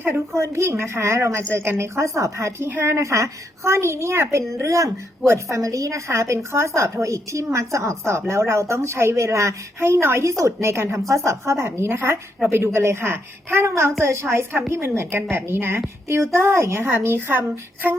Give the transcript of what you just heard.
ค่ะทุกคนพี่หญิงนะคะ เรามาเจอกันในข้อสอบ part ที่ 5 นะคะ ข้อนี้เนี่ยเป็นเรื่อง word family นะคะ เป็นข้อสอบ TOEIC ที่มักจะออกสอบแล้วเราต้องใช้เวลาให้น้อยที่สุดในการทำข้อสอบข้อแบบนี้นะคะ เราไปดูกันเลยค่ะ ถ้าน้องๆเจอ choice คำที่เหมือนๆกันแบบนี้นะ tutor อย่างเงี้ยค่ะ มีคำข้าง